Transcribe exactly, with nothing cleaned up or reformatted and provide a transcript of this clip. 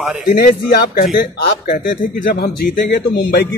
दिनेश जी, आप कहते आप कहते थे कि जब हम जीतेंगे तो मुंबई की।